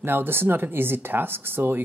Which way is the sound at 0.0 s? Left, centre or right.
Right.